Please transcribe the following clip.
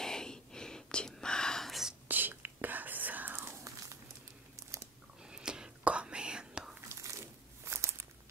De mastigação. Comendo.